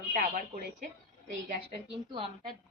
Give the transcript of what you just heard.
আবার করেছে। তো এই গাছটার কিন্তু আমটা।